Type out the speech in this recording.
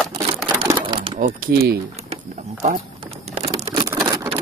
Oh, oke. 4.